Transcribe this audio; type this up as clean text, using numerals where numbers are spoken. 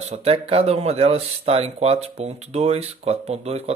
Até cada uma delas estar em 4.2, 4.2,